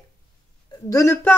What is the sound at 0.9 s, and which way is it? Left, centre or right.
Speech, left.